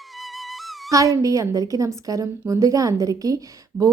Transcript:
Hi అండి, అందరికీ నమస్కారం. ముందుగా అందరికీ